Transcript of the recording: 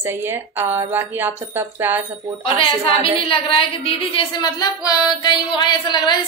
सही है। और बाकी आप सबका प्यार सपोर्ट और ऐसा भी नहीं लग रहा है कि दीदी जैसे मतलब कहीं वो आए, ऐसा लग रहा है।